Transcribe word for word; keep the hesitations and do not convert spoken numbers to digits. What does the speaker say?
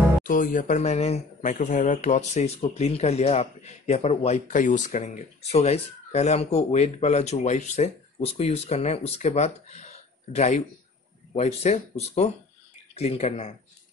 तो यहाँ पर मैंने माइक्रोफाइबर क्लॉथ से इसको क्लीन कर लिया। आप यहाँ पर वाइप का यूज़ करेंगे। सो गाइस, पहले हमको वेट वाला जो वाइप्स है उसको यूज़ करना है, उसके बाद ड्राई वाइप से उसको क्लीन करना है।